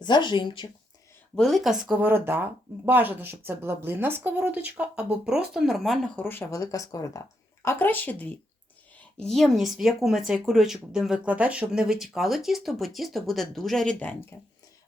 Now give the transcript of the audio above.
Зажимчик, велика сковорода, бажано, щоб це була блинна сковородочка або просто нормальна, хороша велика сковорода, а краще дві. Ємність, в яку ми цей кульочок будемо викладати, щоб не витікало тісто, бо тісто буде дуже ріденьке.